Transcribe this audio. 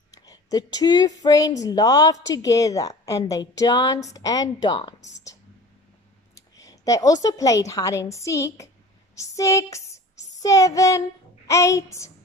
The two friends laughed together and they danced and danced. They also played hide and seek. 6, 7, 8.